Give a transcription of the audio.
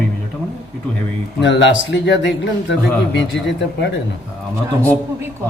যেটা মানে একটু হেভি। না, লাস্টলি যা দেখলেন তাতে কি বেঁচে যেতে পারে না? আমরা তো হোপ। খুবই কম।